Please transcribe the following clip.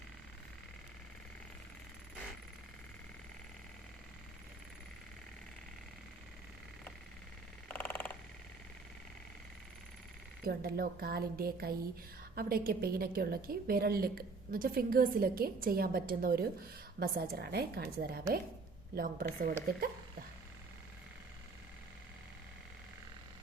ഉണ്ടല്ലോ, കാലിന്റെ കൈ അവിടെയൊക്കെ പെയിനൊക്കെ ഉള്ളൊക്കെ വിരലിലൊക്കെ എന്ന് വെച്ചാൽ ഫിംഗേഴ്സിലൊക്കെ ചെയ്യാൻ പറ്റുന്ന ഒരു മസാജറാണേ. കാണിച്ചു തരാവേ. ലോങ് പ്രസ് കൊടുത്തിട്ട്.